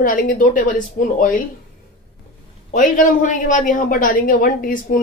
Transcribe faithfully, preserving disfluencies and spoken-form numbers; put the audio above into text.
डालेंगे दो table spoon oil. Oil गर्म होने के बाद यहाँ पर डालेंगे वन टीस्पून।